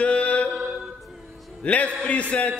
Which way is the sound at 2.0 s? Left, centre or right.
Left.